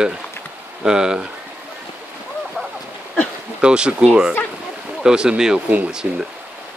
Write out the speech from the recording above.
都是孤儿，都是没有父母亲的。